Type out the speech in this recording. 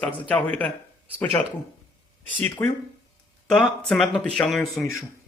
Так, затягуєте спочатку сіткою та цементно-піщаною сумішу.